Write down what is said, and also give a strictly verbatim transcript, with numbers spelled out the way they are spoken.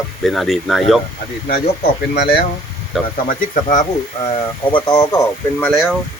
เป็นอดีตนายก อดีตนายกก็เป็นมาแล้ว ครับ สมาชิกสภาผู้เอ่ออบตก็เป็นมาแล้ว